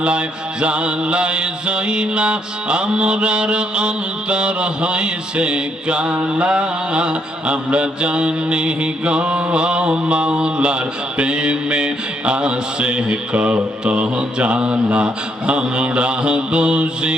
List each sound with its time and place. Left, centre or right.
0.0 s mantra: right